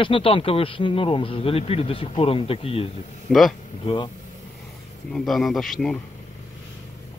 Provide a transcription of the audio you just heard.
На танковый шнуром же залепили, до сих пор он так и ездит. Да? Да. Ну да, надо шнур.